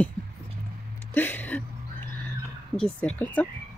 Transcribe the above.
Есть зеркальце.